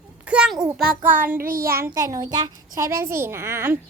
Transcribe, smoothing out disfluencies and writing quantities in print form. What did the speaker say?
เครื่องอุปกรณ์เรียน แต่หนูจะใช้เป็นสีน้ำ